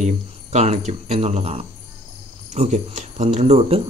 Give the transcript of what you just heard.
ചെയ്യും, കാണിക്കും എന്നുള്ളതാണ്. ഓക്കെ, 12 തൊട്ട്.